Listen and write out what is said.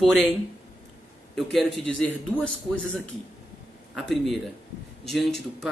Porém, eu quero te dizer duas coisas aqui. A primeira, diante do